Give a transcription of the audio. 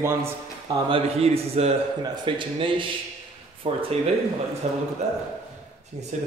Ones over here, this is a feature niche for a TV. I'll let you have a look at that. So you can see the